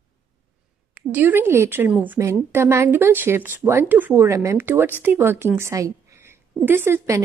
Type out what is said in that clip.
During lateral movement, the mandible shifts 1 to 4 mm towards the working side. This is